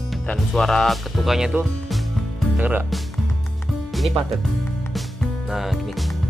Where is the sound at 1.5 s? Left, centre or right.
Right.